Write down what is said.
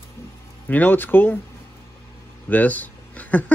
You know what's cool? This.